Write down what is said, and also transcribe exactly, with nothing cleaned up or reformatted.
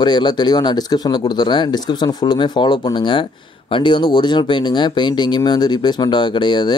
எல்லாம் தெளிவாக நான் டிஸ்கிரிப்ஷனில் கொடுத்துட்றேன். டிஸ்கிரிப்ஷன் ஃபுல்லுமே ஃபாலோ பண்ணுங்கள். வண்டி வந்து ஒரிஜினல் பெயிண்ட்டுங்க. பெயிண்ட் எங்கேயுமே வந்து ரீப்ளேஸ்மெண்ட் ஆக கிடையாது.